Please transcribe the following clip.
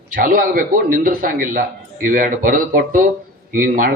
ಚಾಲು ಆಗಬೇಕು, ನಿಂದ್ರಸಂಗಿಲ್ಲ. ಇವೆರಡು ಬರೆದು ಕೊಟ್ಟು ಹಿಂಗೆ.